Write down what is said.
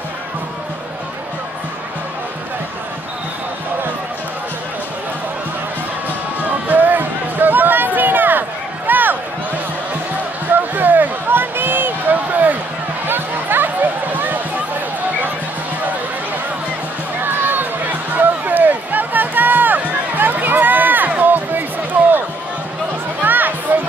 Go, Valentina! Go! Go, V! Go on, V! Go, V! Go, V! Go, go, go! Go, Kira! Support, V, support! Pass! Go,